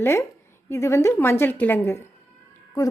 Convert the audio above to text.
இது வந்து மஞ்சள் கிழங்கு.